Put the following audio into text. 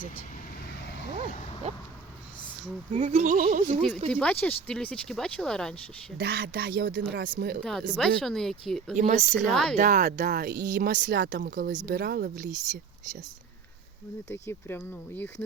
Ой, оп. Супер. Ти бачиш, ти лисички бачила раніше ще? Да, я один раз ми Да, ти бачиш, вони які? І Вони яскраві. Да, і маслята ми коли збирали в лісі. Щас. Вони такі прям, ну, їх не